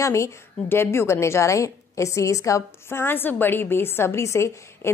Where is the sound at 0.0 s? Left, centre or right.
Left.